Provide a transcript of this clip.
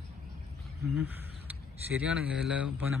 ശരിയാണ്. എല്ലാം ഇപ്പോൾ.